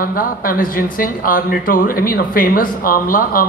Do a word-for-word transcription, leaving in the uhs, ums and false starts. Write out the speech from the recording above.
Panax ginseng, Arnitor, I mean, a famous Amla.